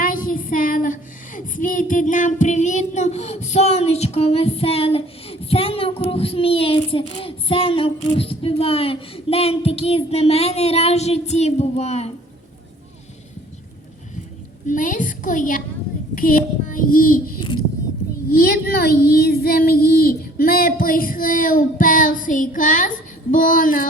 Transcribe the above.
І селах. Світить нам привітно сонечко веселе, все навкруг сміється, все навкруг співає. День такий знаменний раз в житті буває. Ми скоялики мої, діти рідної землі. Ми прийшли у перший клас, бо на